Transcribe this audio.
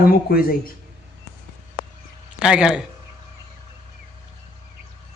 मोकळी जाईल. काय करायचं?